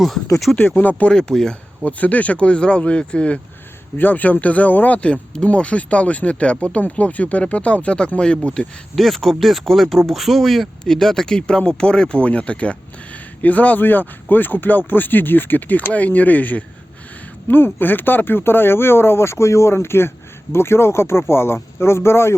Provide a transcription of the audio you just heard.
То чути, як вона порипує. От сидиш, я колись зразу, як взявся МТЗ орати, думав, щось сталося не те. Потім хлопців перепитав, це так має бути. Диск об диск, коли пробуксовує, йде такий прямо порипування таке. І зразу я колись купляв прості диски, такі клеєні рижі. Ну, гектар півтора я виорав важкої оранки, блокіровка пропала. Розбираю.